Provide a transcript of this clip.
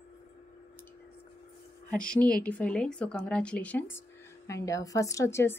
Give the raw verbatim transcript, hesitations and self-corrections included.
Harshini eighty five like, so congratulations. And first వచ్చేసి.